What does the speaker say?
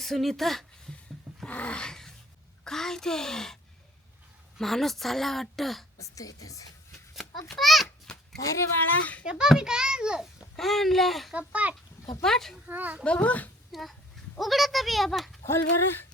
सुनीता, काय ते माणूस चालला वाटतं. मस्त इथेच. पप्पा. काय रे बाळा? पप्पा, मी काय आणलं? काय आणलं? कपाट. कपाट? हा. बघू. उघडत बी बाबा. खोल बरं.